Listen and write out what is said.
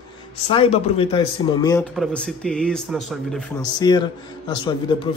Saiba aproveitar esse momento para você ter êxito na sua vida financeira, na sua vida profissional.